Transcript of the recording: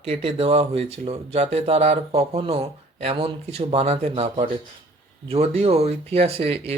কেটে দেওয়া হয়েছিল, যাতে তারা আর কখনো এমন কিছু বানাতে না পারে। যদিও ইতিহাসে।